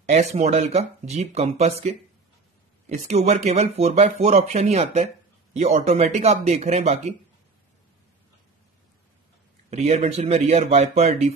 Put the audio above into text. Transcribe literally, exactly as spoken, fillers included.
S model का, jeep compass के। इसके ऊपर केवल four by four option ही आता है, ये ऑटोमेटिक आप देख रहे हैं। बाकी रियर विंडशील्ड में rear wiper, D.